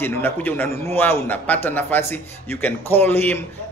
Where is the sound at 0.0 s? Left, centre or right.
Centre.